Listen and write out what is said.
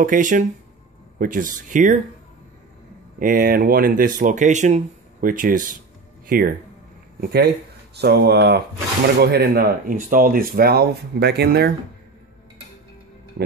Location, which is here, and one in this location, which is here. Okay, so I'm gonna go ahead and install this valve back in there. Let me